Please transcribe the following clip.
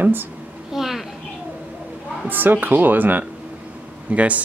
Yeah. It's so cool, isn't it? You guys